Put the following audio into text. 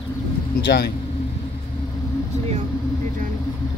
Johnny. Hey, Johnny.